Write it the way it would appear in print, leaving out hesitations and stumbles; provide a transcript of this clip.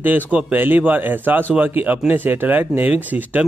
देश को पहली बार एहसास हुआ कि अपने सैटेलाइट नेविंग सिस्टम।